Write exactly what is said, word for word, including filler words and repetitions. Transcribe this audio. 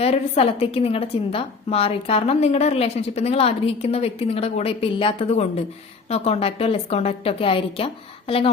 വേറൊരു സ്ഥലത്തേക്ക് നിങ്ങളുടെ ചിന്ത മാറി. കാരണം നിങ്ങളുടെ റിലേഷൻഷിപ്പ്, നിങ്ങൾ ആഗ്രഹിക്കുന്ന വ്യക്തി നിങ്ങളുടെ കൂടെ ഇപ്പം ഇല്ലാത്തത് കൊണ്ട് നോ കോണ്ടാക്റ്റോ ലെസ് കോണ്ടാക്റ്റോ ഒക്കെ ആയിരിക്കാം, അല്ലെങ്കിൽ.